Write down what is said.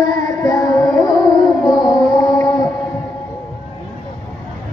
Taumo.